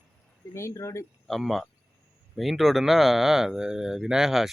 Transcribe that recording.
இது main road. ஆமாம், main ரோடுனா அது விநாயகா.